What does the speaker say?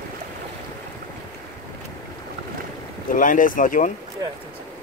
The line there is not your own? Yeah, I think so.